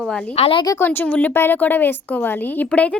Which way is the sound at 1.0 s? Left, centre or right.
Left.